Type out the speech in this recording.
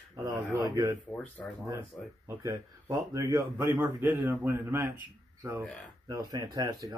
I thought it was really good. 4 stars, honestly. Yeah. Okay. Well, there you go. Buddy Murphy did end up winning the match, so that was fantastic.